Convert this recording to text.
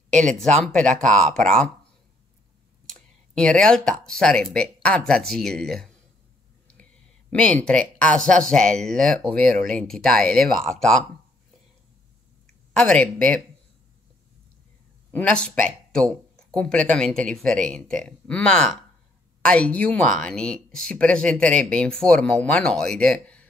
E le zampe da capra, in realtà sarebbe Azazil, mentre Azazel, ovvero l'entità elevata, avrebbe un aspetto completamente differente, ma agli umani si presenterebbe in forma umanoide.